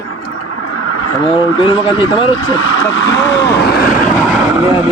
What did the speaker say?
તમારું પેલું મકાન છે એ તમારું જ છે? અહીંયા.